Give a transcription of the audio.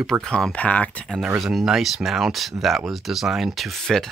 Super compact, and there was a nice mount that was designed to fit